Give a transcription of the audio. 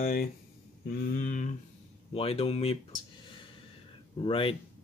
Why don't we put right?